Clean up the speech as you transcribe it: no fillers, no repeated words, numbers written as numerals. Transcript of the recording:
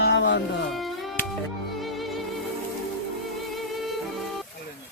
বন্ধ।